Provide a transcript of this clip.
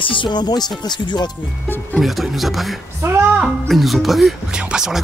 Assis sur un banc, il serait presque dur à trouver. Mais attends, il nous a pas vu. Ils nous ont pas vu. Ok, on passe sur la